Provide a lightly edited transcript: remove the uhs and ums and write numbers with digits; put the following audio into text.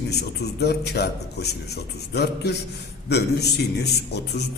Sinüs 34 çarpı kosinüs 34'tür. Bölü sinüs 34.